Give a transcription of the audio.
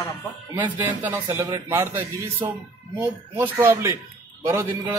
Women's day ಅಂತ ನಾವು celebrate ಮಾಡ್ತಾ ಇದ್ದೀವಿ. So most probably ಬರೋ ದಿನಗಳಲ್ಲಿ.